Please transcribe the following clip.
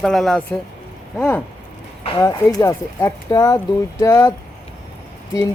দাঁড়ালা আছে। হ্যাঁ, এই যে আছে একটা, দুইটা, তিন।